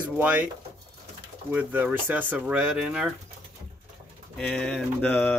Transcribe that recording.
White with the recessive red in her, and